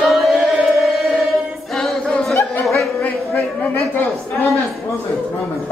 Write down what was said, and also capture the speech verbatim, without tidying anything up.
Wait, wait, wait, momento, moment, moment, moment.